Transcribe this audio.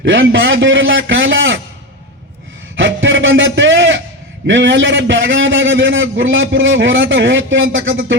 ಏನ್ ಬಹಳ ದೂರ ಇಲ್ಲ, ಕಾಲ ಹತ್ತಿರ ಬಂದತಿ. ನೀವು ಎಲ್ಲರ ಬೆಳಗಾವದಾಗ ಅದೇನೋ ಗುರ್ಲಾಪುರದಾಗ ಹೋರಾಟ ಹೋತು ಅಂತಕ್ಕಂಥ.